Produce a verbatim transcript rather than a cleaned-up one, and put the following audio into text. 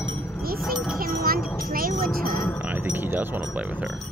You think him want to play with her? I think he does want to play with her.